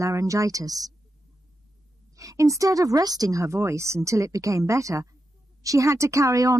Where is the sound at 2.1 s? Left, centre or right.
Right.